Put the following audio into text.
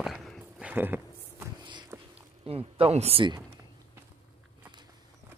Então, se.